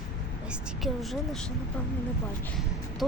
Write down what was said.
Ось тільки ожини ще, напевно, не бачу.